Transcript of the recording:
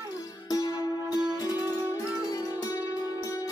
(no speech)